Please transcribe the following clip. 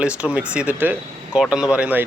പോളിസ്റ്ററും mix ചെയ്തിട്ട് cotton എന്ന് പറയുന്ന.